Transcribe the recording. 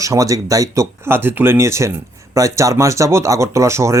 সামাজিক দায়িত্ব কাঁধে তুলে নিয়েছেন। প্রায় 4 মাস যাবৎ আগরতলা শহরের।